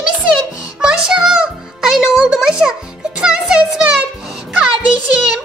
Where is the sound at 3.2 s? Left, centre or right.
Centre.